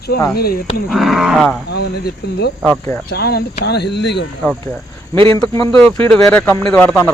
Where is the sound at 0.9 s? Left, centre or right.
Centre.